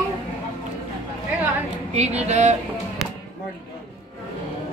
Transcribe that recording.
Eating it up.